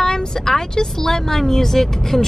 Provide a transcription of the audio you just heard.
Sometimes I just let my music control.